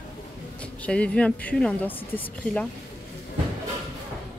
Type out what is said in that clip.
J'avais vu un pull, hein, dans cet esprit-là.